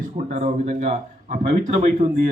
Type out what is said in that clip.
తీసుకుంటారో ఆ విధంగా ఆ పవిత్రమైతుంది.